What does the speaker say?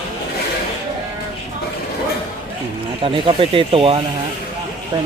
ตอนนี้ก็ไปตีตั๋วนะฮะ เป็น